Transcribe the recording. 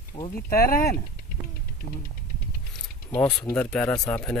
वो भी तैर रहा है ना। बहुत सुंदर प्यारा सांप है ना।